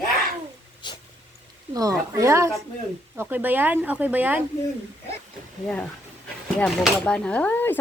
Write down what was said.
Oh, yes. Cut mo yun. Okay ba yan? Okay ba yan? Yeah. Yeah, bumaba na. Ay,